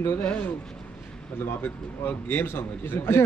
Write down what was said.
मतलब वहाँ पे और गेम्स होंगे। अच्छा।